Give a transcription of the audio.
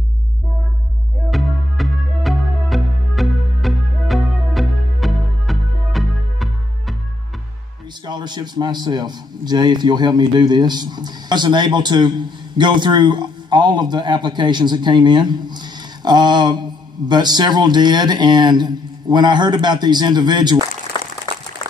Scholarships myself. Jay, if you'll help me do this. I wasn't able to go through all of the applications that came in, but several did, and when I heard about these individuals,